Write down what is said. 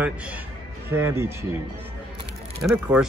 French candy cheese. And of course,